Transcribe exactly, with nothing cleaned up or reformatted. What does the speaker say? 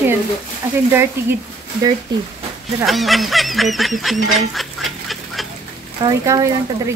As in dirty, dirty. Dira ang, ang dirty kitchen, guys. Kahoy-kahoy lang ta diri.